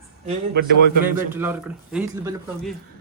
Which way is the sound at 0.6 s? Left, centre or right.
Right.